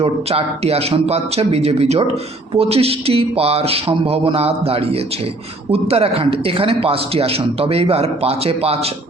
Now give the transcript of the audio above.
জোট 4টি আসন পাচ্ছে, বিজেপি জোট 25টি পাওয়ার সম্ভাবনা দাঁড়িয়েছে। উত্তরাখণ্ড, এখানে 5টি আসন, তবে এবার 5-এ 5।